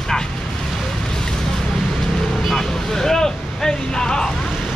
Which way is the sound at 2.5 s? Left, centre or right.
Centre.